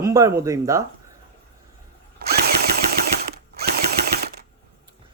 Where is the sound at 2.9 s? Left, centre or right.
Right.